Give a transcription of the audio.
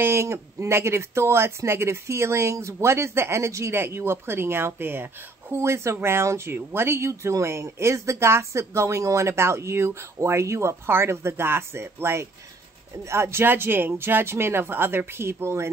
Negative thoughts, negative feelings. What is the energy that you are putting out there? Who is around you? What are you doing? Is the gossip going on about you, or are you a part of the gossip? Like judgment of other people.